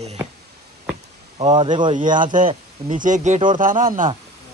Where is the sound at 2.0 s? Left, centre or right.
Right.